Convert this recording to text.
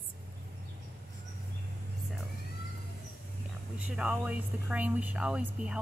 So yeah, we should always, the crane, we should always be helping.